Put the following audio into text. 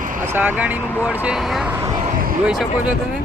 આ સાગાણીનું બોર્ડ છે અહીંયા, જોઈ શકો છો તમે.